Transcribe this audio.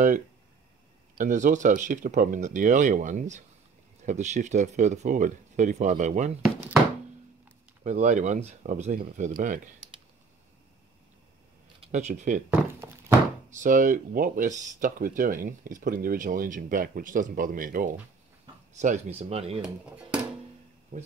And there's also a shifter problem in that the earlier ones have the shifter further forward, 3501, where the later ones obviously have it further back. That should fit. So what we're stuck with doing is putting the original engine back, which doesn't bother me at all. Saves me some money. And where's